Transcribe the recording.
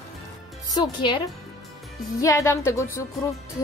Cukier. Ja dam tego cukru.